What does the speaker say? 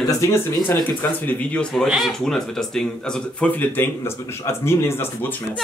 Das Ding ist, im Internet gibt es ganz viele Videos, wo Leute so tun, als wird das Ding, also voll viele denken, das wird eine, also nie im Leben sind das Geburtsschmerzen.